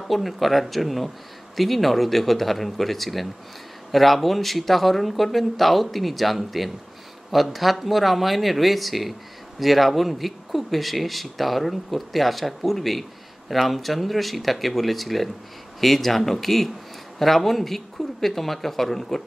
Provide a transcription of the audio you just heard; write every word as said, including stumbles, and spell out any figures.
করার জন্য তিনি নরদেহ ধারণ করেছিলেন। রাবণ সীতাহরণ করবেন তাও তিনি জানতেন। অধ্যাত্ম রামায়ণে রয়েছে যে রাবণ ভিক্ষুক বেশে সীতাহরণ করতে আসার পূর্বেই রামচন্দ্র সীতাকে বলেছিলেন, হে জানকী, রাবণ ভিক্ষুরূপে তোমাকে হরণ করতে।